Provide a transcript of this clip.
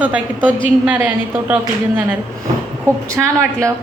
होता की तो जिंकणार आहे आणि तो ट्रॉफी घेऊन जाणार आहे. खूप छान वाटलं.